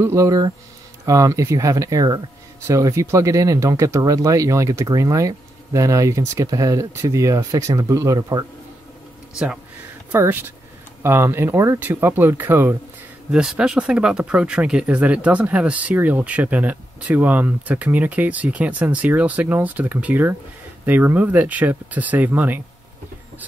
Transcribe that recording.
Bootloader if you have an error. So if you plug it in and don't get the red light, you only get the green light, then you can skip ahead to the fixing the bootloader part. So first, in order to upload code, the special thing about the ProTrinket is that it doesn't have a serial chip in it to communicate, so you can't send serial signals to the computer. They removed that chip to save money.